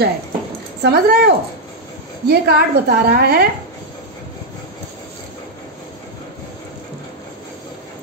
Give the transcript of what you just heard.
जाए। समझ रहे हो? ये कार्ड बता रहा है।